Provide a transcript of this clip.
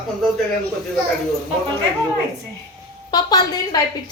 आपण जाऊ त्या गणपतीला गाडीवर. पप्पाला काय बोलायचंय? पप्पाला देईन बाय.